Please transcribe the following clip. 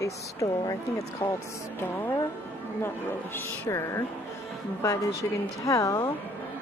A store. I think it's called Star. I'm not really sure. But as you can tell,